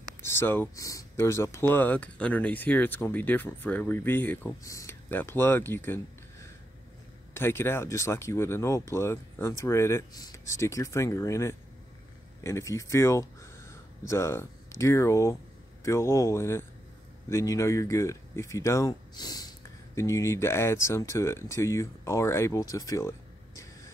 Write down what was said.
So there's a plug underneath here. It's going to be different for every vehicle. That plug, you can take it out just like you would an oil plug, unthread it, stick your finger in it, and if you feel the gear oil, feel oil in it, then you know you're good. If you don't, then you need to add some to it until you are able to feel it.